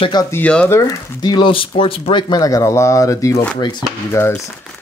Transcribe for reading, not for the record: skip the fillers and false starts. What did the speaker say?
Check out the other D'Lo Sports break, man. I got a lot of D'Lo breaks here, you guys.